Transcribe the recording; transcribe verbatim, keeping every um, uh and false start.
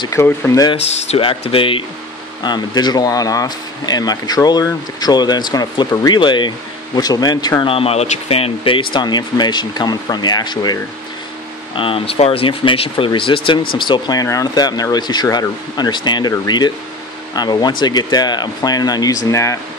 The code from this to activate um, a digital on-off and my controller. The controller then is going to flip a relay, which will then turn on my electric fan based on the information coming from the actuator. Um, as far as the information for the resistance, I'm still playing around with that. I'm not really too sure how to understand it or read it. Um, but once I get that, I'm planning on using that.